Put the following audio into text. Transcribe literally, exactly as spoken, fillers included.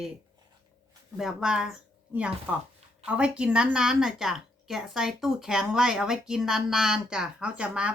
แบบว่าอหย่างกอบเอาไว้กินนานๆนะจ้ะแกะใส่ตู้แข็งไว้เอาไว้กินนานๆจ้ะเขาจะมา